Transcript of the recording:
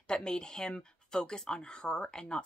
that made him focus on her and not